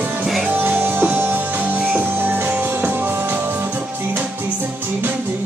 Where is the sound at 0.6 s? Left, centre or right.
Right.